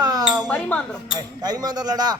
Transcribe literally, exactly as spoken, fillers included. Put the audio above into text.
பரிமாந்திரம். கரிமாந்தர்லடா.